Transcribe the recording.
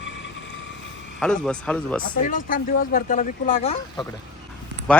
हळूच बस, हळूच बस. आता इकडंच थांब दिवसभर, त्याला विकू लागा. पकड.